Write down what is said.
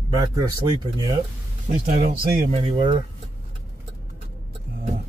Back there sleeping yet. At least I don't see him anywhere.